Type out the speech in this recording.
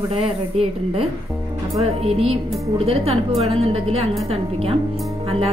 ഇവിടെ റെഡി ആയിട്ടുണ്ട്. അപ്പോൾ ഇനി കൂടുതൽ തണുപ്പ് വേണമെന്നുണ്ടെങ്കിൽ അങ്ങനെ തണുപ്പിക്കാം. അല്ലാതെ.